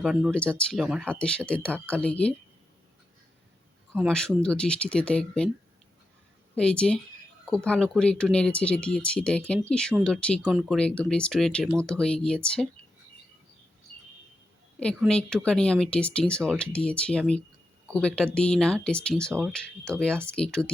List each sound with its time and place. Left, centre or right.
0.0 s speech: centre
4.1 s speech: centre
6.6 s speech: centre
14.8 s speech: centre